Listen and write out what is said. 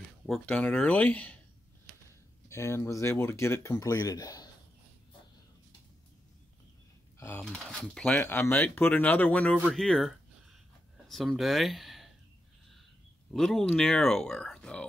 Worked on it early and was able to get it completed. I might put another one over here someday. A little narrower though.